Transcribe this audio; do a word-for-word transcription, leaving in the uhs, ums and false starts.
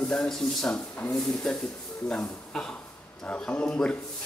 Daane suñu cosaan moo jur fekk làmb. Waaw, xam nga mbër.